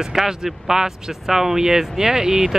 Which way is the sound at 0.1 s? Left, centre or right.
Centre.